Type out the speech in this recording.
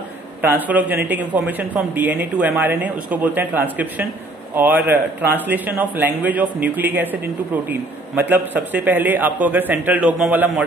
Transfer of genetic information from DNA to mRNA, उसको बोलते हैं ट्रांसक्रिप्शन। और translation of language of nucleic acid into protein, मतलब सबसे पहले आपको अगर सेंट्रल डोगमा वाला